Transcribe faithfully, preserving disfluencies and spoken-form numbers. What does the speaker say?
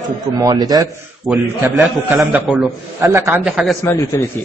والمولدات والكابلات والكلام ده كله؟ قال لك عندي حاجة اسمها ال utility.